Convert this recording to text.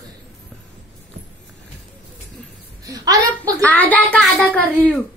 अरे आधा का आधा कर रही हूँ।